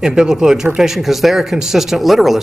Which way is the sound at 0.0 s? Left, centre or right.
Centre.